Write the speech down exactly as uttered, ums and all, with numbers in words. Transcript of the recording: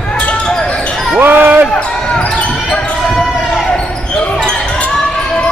One.